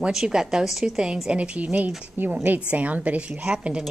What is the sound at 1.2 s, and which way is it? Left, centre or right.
A woman's voice, right.